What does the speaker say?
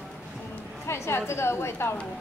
看一下这个味道如何。